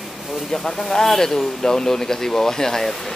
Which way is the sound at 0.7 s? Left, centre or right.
Centre.